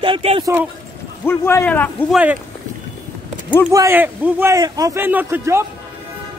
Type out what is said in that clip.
Telles qu'elles sont. Vous le voyez là, vous voyez. Vous le voyez, vous voyez, on fait notre job.